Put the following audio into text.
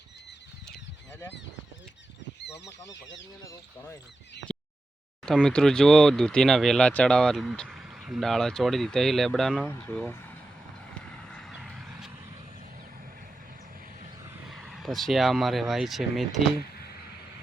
તો મિત્રો જુઓ, દૂધીના વેલા ચડાવવા ડાળા ચોડી દીધા એ લેબડાનો, જુઓ. પછી આ અમારે વાઈ છે મેથી.